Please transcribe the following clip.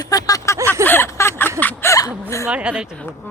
무슨 말 해야 될지 모르.